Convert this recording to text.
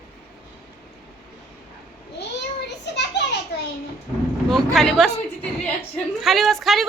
एवढीशी का केलंय तो याने? हो, खाली बस. रिॲक्शन. खाली बस, खाली.